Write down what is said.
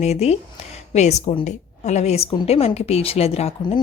అనేది వేసుకోండి. అలా వేసుకుంటే మనకి పీచులు అది రాకుండా.